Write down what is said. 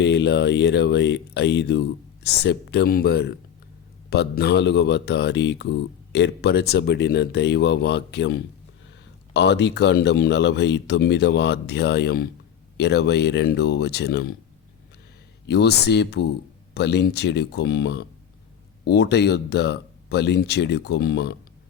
2025 September 14వ తారీఖు ఏర్పరచబడిన దైవవాక్యం ఆదికాండం 49వ అధ్యాయం 22వ వచనం. యోసేపు ఫలించెడి కొమ్మ, ఊటయొద్ద ఫలించెడి కొమ్మ.